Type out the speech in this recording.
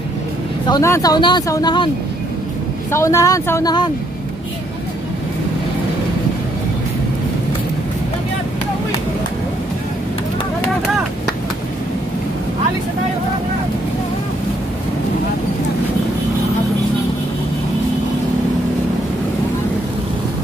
Sa unahan, sa unahan, sa unahan. Sa unahan, sa unahan. Alis na tayo.